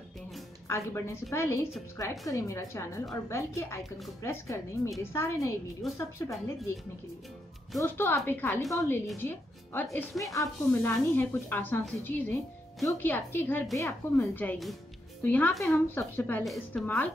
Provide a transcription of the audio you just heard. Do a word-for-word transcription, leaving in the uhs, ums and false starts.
सकते हैं। आगे बढ़ने से पहले सब्सक्राइब करें मेरा चैनल और बेल के आइकन को प्रेस कर दें मेरे सारे नए वीडियो सबसे पहले देखने के लिए। दोस्तों, आप एक खाली बाउल ले लीजिए और इसमें आपको मिलानी है कुछ आसान सी चीजें जो कि आपके घर पे आपको मिल जाएगी। तो यहाँ पे हम सबसे पहले इस्तेमाल